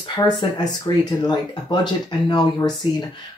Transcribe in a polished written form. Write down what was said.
Person has created like a budget, and now you're seeing